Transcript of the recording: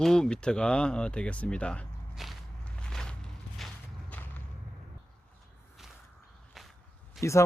9m가 되겠습니다. 이상.